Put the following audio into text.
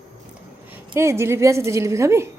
এই জিলিপি আছে, তুই জিলিপি খাবি?